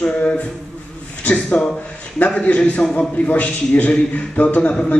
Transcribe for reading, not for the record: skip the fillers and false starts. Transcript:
W czysto, nawet jeżeli są wątpliwości, jeżeli to na pewno.